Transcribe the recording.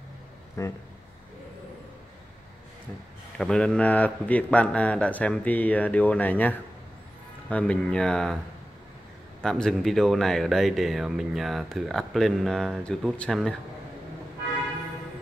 Đấy. Cảm ơn quý vị và các bạn đã xem video này nhé. Mình tạm dừng video này ở đây để mình thử up lên YouTube xem nhé.